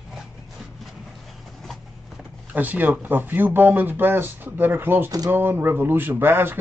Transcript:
I see a few Bowman's Best that are close to going. Revolution Basketball.